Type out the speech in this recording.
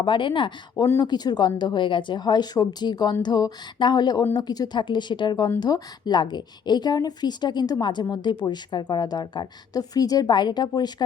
খাবারে না অন্য কিছুর গন্ধ হয়ে গেছে, হয় সবজির গন্ধ, না হলে অন্য কিছু থাকলে সেটার গন্ধ লাগে। এই কারণে ফ্রিজটা কিন্তু মাঝে মধ্যেই পরিষ্কার করা দরকার। তো ফ্রিজের বাইরেটা পরিষ্কার।